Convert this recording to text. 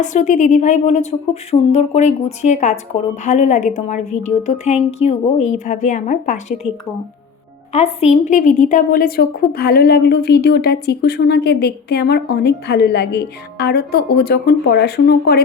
শ্রুতি দিদিভাই বলেছো খুব সুন্দর করে গুছিয়ে কাজ করো, ভালো লাগে তোমার ভিডিও, তো thank you go, এইভাবে আমার পাশে থেকো। আর সিম্পলি বিদিতা বলেছ খুব ভালো লাগলো ভিডিওটা, চিকু সোনাকে দেখতে আমার অনেক ভালো লাগে, আরও তো ও যখন পড়াশুনো করে।